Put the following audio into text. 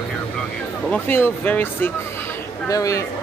But I feel very sick, very.